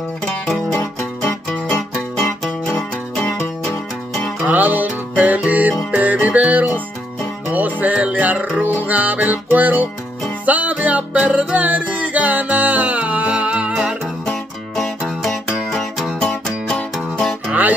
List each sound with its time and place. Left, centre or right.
1.5 s music: left
4.5 s music: right
14.2 s music: centre
17.5 s music: right